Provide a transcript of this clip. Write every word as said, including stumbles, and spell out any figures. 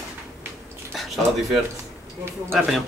Tchau, diverte. Olha, apanhei um.